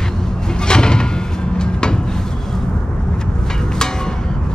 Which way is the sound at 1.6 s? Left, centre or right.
Left.